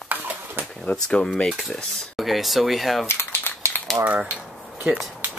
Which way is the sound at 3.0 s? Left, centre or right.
Left.